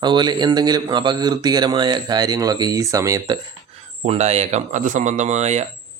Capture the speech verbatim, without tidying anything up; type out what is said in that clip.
അതുപോലെ എന്തെങ്കിലും അപകീർത്തികരമായ കാര്യങ്ങളൊക്കെ ഈ സമയത്ത് ഉണ്ടായേക്കാം. അത് സംബന്ധമായ.